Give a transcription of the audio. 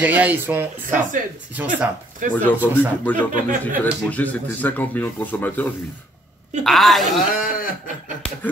Algériens, ils sont simples. Ils sont simples. Moi j'ai entendu que Tiferet Moshe, c'était 50 millions de consommateurs juifs. Aïe.